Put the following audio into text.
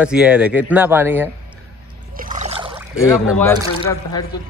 बस ये है, देखिए इतना पानी है, एक नंबर।